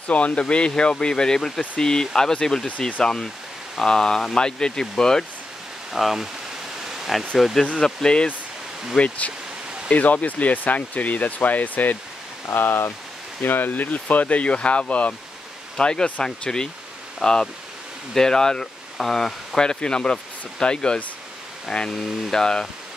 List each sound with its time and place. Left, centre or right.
0.1 s speech: left; by 5.2 s centre
6.0 s speech: centre
6.8 s pink noise: centre
7.8 s speech: centre
8.9 s speech: left
12.4 s speech: left
13.4 s speech: left
15.8 s speech: left